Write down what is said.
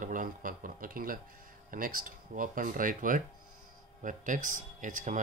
பார்க்க போகிறோம். ஓகேங்களா? Next open rightward vertex h comma.